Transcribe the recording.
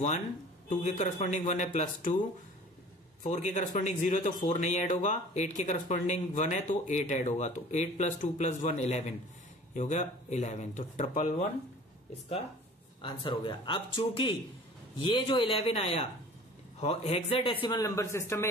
1, 2 के करस्पॉन्डिंग 1 है +2, 4 के करस्पॉन्डिंग 0 तो 4 नहीं ऐड होगा, 8 के करस्पॉन्डिंग 1 है तो 8 ऐड होगा, तो 8 + 2 + 1 11, ये हो गया 11। तो 111 इसका आंसर हो गया। अब चूंकि ये जो 11 आया hexadecimal number system में।